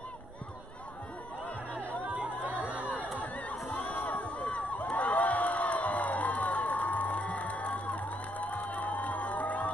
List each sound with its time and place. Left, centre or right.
2.0 s chatter: right
3.2 s chatter: left
3.7 s crowd: left